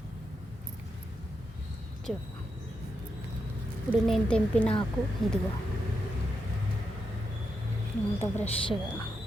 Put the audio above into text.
ఇప్పుడు నేను తెంపిన ఆకు ఇదిగో ఎంత ఫ్రెష్గా.